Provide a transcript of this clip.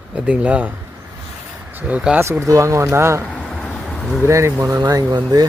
பார்த்தீங்களா? ஸோ காசு கொடுத்து வாங்க வேண்டாம். பிரியாணி போனோன்னா இங்கே வந்து.